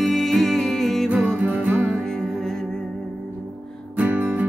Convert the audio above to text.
वो हवाएं हैं।